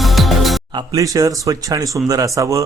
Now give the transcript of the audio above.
आपले शहर स्वच्छ आणि सुंदर असावं.